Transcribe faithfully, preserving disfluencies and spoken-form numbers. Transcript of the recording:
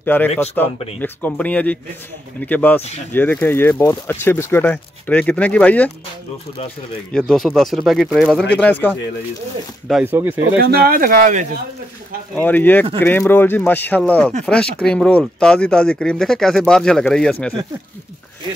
प्यारे खस्ता mix company है जी इनके पास। ये देखें, ये बहुत अच्छे बिस्किट है। ट्रे कितने की भाई है? दो सौ दस रुपए की। ये दो सौ दस रुपए की ट्रे। वजन कितना है इसका? ढाई सौ की सेल है। और ये क्रीम रोल जी, माशाल्लाह fresh cream roll, ताज़ी ताज़ी क्रीम देखें कैसे बाहर झलक रही है इसमें से।